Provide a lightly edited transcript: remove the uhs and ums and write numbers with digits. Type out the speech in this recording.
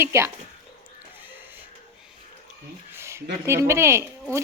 തിരുമ്പലേ.